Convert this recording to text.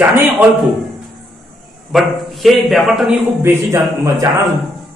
জানে অল্প, বাট সে ব্যাপারটা নিয়ে খুব বেশি জানার।